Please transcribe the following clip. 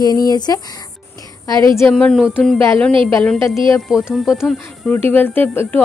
খেয়ে নিয়েছে। আর এই যে আমার নতুন বেলন, এই বেলনটা দিয়ে প্রথম প্রথম রুটি বেলতে একটু